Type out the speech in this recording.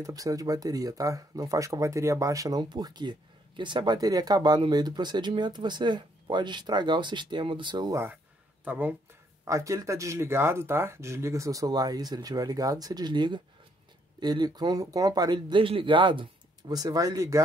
30% de bateria, tá? Não faz com a bateria baixa não, por quê? Porque se a bateria acabar no meio do procedimento, você pode estragar o sistema do celular, tá bom? Aqui ele tá desligado, tá? Desliga seu celular aí, se ele estiver ligado, você desliga. Ele, com o aparelho desligado, você vai ligar.